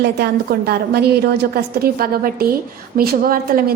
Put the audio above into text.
అయితే అందుకుంటారు. మరియు ఈరోజు ఒక స్త్రీ పగబట్టి మీ శుభవార్తల మీద.